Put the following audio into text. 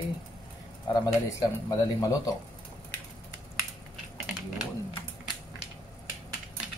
Para madaling maluto. Yun.